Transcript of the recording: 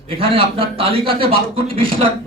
এখানে আপনার তালিকাতে 12 কোটি 20 লাখ।